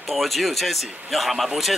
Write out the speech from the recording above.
袋住條車匙，又行埋部車。